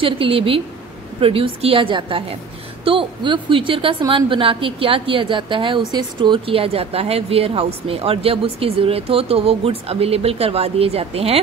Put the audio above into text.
के लिए भी प्रोड्यूस किया जाता है। तो वो फ्यूचर का सामान बना के क्या किया जाता है, उसे स्टोर किया जाता है वेयर हाउस में, और जब उसकी ज़रूरत हो तो वो गुड्स अवेलेबल करवा दिए जाते हैं।